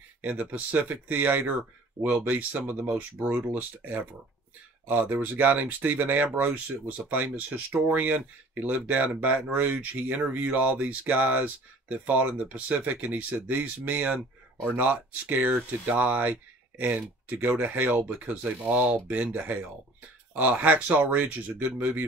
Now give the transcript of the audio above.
in the Pacific Theater will be some of the most brutalist ever. There was a guy named Stephen Ambrose. It was a famous historian. He lived down in Baton Rouge. He interviewed all these guys that fought in the Pacific, and he said, these men are not scared to die and to go to hell because they've all been to hell. Hacksaw Ridge is a good movie.